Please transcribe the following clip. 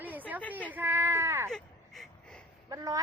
เซลฟี่ค่ะ มันร้อน